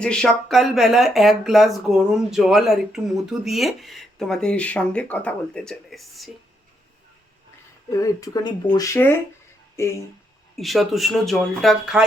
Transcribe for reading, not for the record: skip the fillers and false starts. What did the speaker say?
যে সকালবেলা এক গ্লাস গরম জল আর একটু মধু দিয়ে তোমাদের সঙ্গে কথা বলতে চলে এসেছি। এবার একটুখানি বসে এই ঈষৎ উষ্ণ জলটা খাই।